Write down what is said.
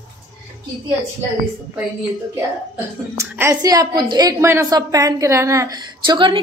कितनी अच्छी लग रही सब पहनी है तो क्या। ऐसे आपको एक महीना सब पहन के रहना है। चोकर नहीं।